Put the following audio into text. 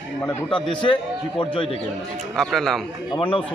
মানে গোটা দেশে বিপর্যয় ডেকে এনেছে। আপনার নাম? আমার নাম।